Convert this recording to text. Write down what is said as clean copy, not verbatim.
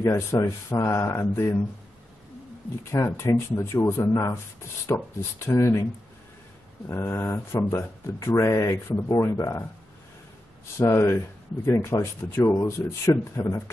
Go so far, and then you can't tension the jaws enough to stop this turning from the drag from the boring bar. So we're getting close to the jaws. It should have enough.